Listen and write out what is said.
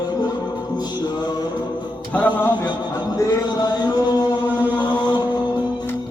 사랑하면 안 되나요?